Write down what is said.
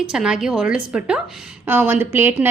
ಚೆನ್ನಾಗಿ ಹೊರಳಿಸ್ಬಿಟ್ಟು ಒಂದು ಪ್ಲೇಟ್ನಲ್ಲಿ.